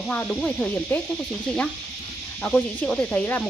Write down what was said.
Hoa đúng vào thời điểm Tết nhé cô chú anh chị nhé. Cô chú anh chị có thể thấy là.